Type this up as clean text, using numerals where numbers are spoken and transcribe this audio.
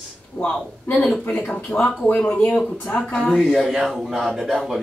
Wow. Nani alikupeleka, mke wako, wewe mwenyewe kutaka? Mimi hiari yangu na dadangu.